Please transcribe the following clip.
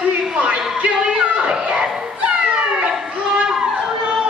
He might kill you. Oh, yes, sir! Drive.